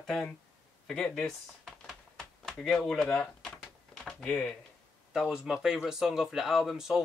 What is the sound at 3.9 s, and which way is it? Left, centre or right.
Typing, centre.